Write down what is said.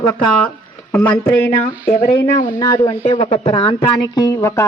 ఒక మంత్రి అయినా ఎవరైనా ఉన్నారు అంటే ఒక ప్రాంతానికి ఒక